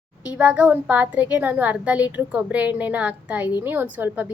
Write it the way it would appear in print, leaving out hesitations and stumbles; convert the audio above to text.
ಇವಾಗ ಒಂದು ಪಾತ್ರೆಗೆ ನಾನು ಅರ್ಧ ಲೀಟ್ರು ಕೊಬ್ಬರಿ ಎಣ್ಣೆನ ಹಾಕ್ತಾ ಇದ್ದೀನಿ. ಒಂದು ಸ್ವಲ್ಪ.